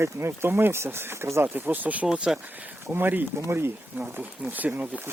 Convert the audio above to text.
Не втомився сказати, просто що це комарі, ну, сильно.